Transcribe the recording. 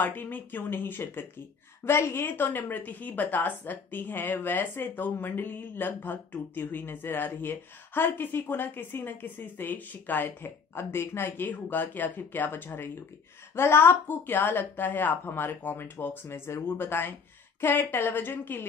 Party में क्यों नहीं शिरकत की? वेल, ये तो निमृति ही बता सकती हैं। वैसे तो मंडली लगभग टूटती हुई नजर आ रही है, हर किसी को ना किसी न किसी से शिकायत है। अब देखना ये होगा कि आखिर क्या वजह रही होगी। वेल, आपको क्या लगता है, आप हमारे कमेंट बॉक्स में जरूर बताएं। खैर, टेलीविजन की।